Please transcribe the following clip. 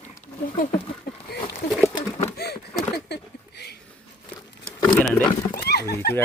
ఓకేనండి, ఇది.